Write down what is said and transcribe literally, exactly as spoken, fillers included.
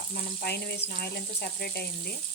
మనం పైన వేసిన ఆయిల్ అంతా సెపరేట్ అయింది.